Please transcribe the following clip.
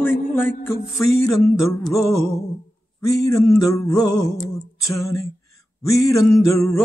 Like a wheel on the road, wheel on the road, turning, wheel on the road.